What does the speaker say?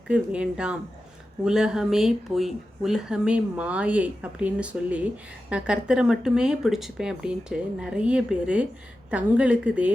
வேண்டாம், உலகமே பொய், உலகமே மாயை அப்படின்னு சொல்லி நான் கர்த்தரை மட்டுமே பிடிச்சிப்பேன் அப்படின்ட்டு நிறைய பேர் தங்களுக்கு.